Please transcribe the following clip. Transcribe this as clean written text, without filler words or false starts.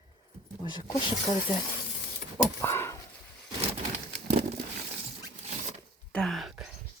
Може, кошика взяти? Опа. Так.